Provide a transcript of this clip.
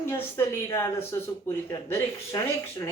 હસ્ત લીલા રસ સુપુરિત, દરેક ક્ષણે ક્ષણે.